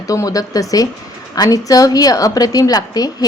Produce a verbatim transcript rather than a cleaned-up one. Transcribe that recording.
तो मोदक तसे आणि चव ही अप्रतिम लागते. हे.